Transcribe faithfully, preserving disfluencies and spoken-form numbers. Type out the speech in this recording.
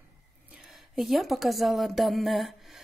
Я показала данное.